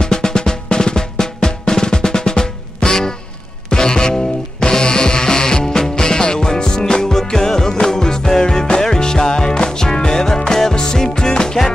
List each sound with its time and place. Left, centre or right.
0.0 s drum: centre
3.7 s music: centre